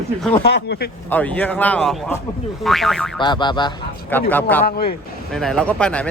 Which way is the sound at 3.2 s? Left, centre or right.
Centre.